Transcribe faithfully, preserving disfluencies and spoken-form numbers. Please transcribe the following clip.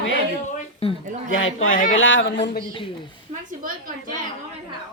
อย่าให้ปล่อยให้เวลามันหมุนไปซื่อ มันสิเบิดก่อนแจ้งว่าไม่ถาม